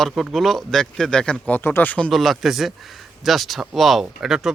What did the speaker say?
ওভারকোটগুলো দেখতে দেখেন কতটা সুন্দর লাগতেছে, জাস্ট ওয়াও। এটা।